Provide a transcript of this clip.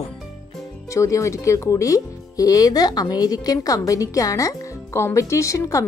ചോദ്യം ഒരിക്കൽ കൂടി, ഏത് അമേരിക്കൻ കമ്പനിക്കാണ് കോമ്പറ്റീഷൻ